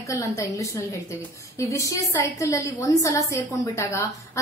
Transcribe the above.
ಅಂತ ಇಂಗ್ಲಿಷ್ ನಲ್ಲಿ ಹೇಳ್ತೀವಿ. ಈ ವಿಷಿಯಸ್ ಸೈಕಲ್ ಅಲ್ಲಿ ಒಂದ್ಸಲ ಸೇರ್ಕೊಂಡ್ಬಿಟ್ಟಾಗ.